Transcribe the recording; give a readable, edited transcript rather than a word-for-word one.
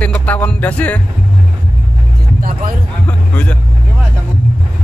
Entuk tawon ndase. Ditakoki. Bocah.